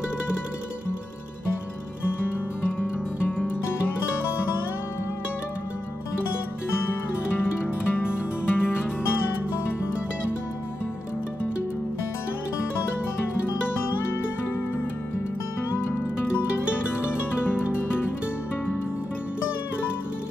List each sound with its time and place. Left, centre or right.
2.8 s music: left
7.9 s music: left